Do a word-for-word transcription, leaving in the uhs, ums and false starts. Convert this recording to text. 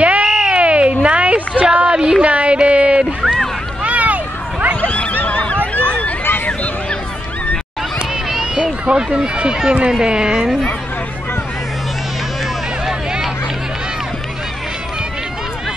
Yay! Nice job, United. Okay, Colton's kicking it in.